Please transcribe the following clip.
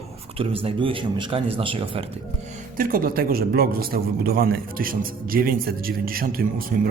W którym znajduje się mieszkanie z naszej oferty. Tylko dlatego, że blok został wybudowany w 1998